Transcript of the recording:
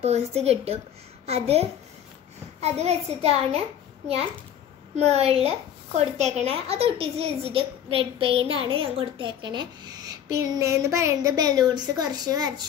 Purse കിട്ടും. അത് വെച്ചിട്ടാണ് ഞാൻ മുകളിൽ കൊടുത്തേക്കണേ. അത് ഒട്ടിച്ച് വെച്ചിട്ട് റെഡ് പെയിന്റാണ് ഞാൻ കൊടുത്തേക്കണേ. പിന്നെ എന്ന് പറയുന്നത് ബലൂൺസ് കുറച്ച് വരച്ചു.